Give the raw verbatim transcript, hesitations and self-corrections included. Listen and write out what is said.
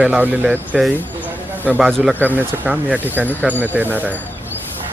लावलेल्या आहेत, त्याही बाजूला करण्याचं काम या ठिकाणी करण्यात येणार आहे.